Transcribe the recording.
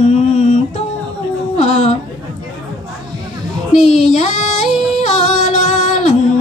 Tu ni yai lo.